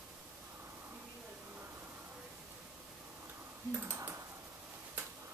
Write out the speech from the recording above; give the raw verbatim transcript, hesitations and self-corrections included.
Maybe like more like.